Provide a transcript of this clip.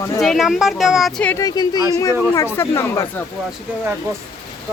যে নাম্বার দেওয়া আছে এটাই কিন্তু ইমো এবং হোয়াটসঅ্যাপ নাম্বার। আপু, 80 টাকা এক গজ।